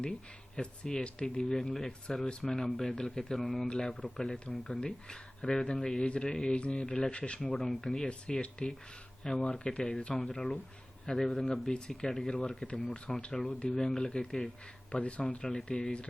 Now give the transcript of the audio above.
SC, ST, దివ్యాంగులు, ex service man అభ్యర్థులకైతే 250 రూపాయలు అయితే ఉంటుంది. అదేవిధంగా ఏజ్ రిలాక్సేషన్ కూడా ఉంటుంది. ఎస్సీ, ఎస్టీ వారికి అయితే 5 సంవత్సరాలు, అదేవిధంగా బీసీ కేటగిరీ వారికి అయితే 3 సంవత్సరాలు, దివ్యాంగులకైతే 10 సంవత్సరాలు అయితే ఏజ్.